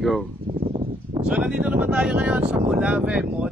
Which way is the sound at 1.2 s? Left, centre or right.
Centre.